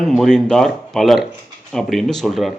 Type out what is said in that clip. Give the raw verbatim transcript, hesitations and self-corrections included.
முறிந்தார் பலர் அப்படின்னு சொல்கிறார்.